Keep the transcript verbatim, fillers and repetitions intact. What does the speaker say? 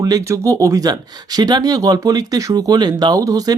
উল্লেখযোগ্য অভিযান, সেটা নিয়ে গল্প লিখতে শুরু করলেন দাউদ হোসেন।